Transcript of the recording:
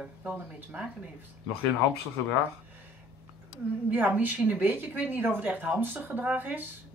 Wel ermee te maken heeft. Nog geen hamstergedrag? Ja, misschien een beetje. Ik weet niet of het echt hamstergedrag is.